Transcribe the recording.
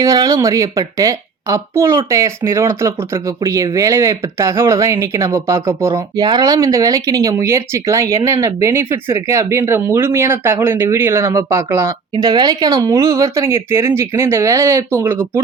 அனைவராலும் அறியப்பட்ட Apollo tyres நிறுவனத்தில் கொடுத்துருக்கக்கூடிய வேலைவாய்ப்பு தகவலை தான் இன்னைக்கு நம்ம பார்க்க போகிறோம். யாரெல்லாம் இந்த வேலைக்கு நீங்கள் முயற்சிக்கலாம், என்னென்ன பெனிஃபிட்ஸ் இருக்குது அப்படின்ற முழுமையான தகவல் இந்த வீடியோவில் நம்ம பார்க்கலாம். இந்த வேலைக்கான முழு விவரத்தை நீங்கள் தெரிஞ்சுக்கணும். இந்த வேலைவாய்ப்பு உங்களுக்கு.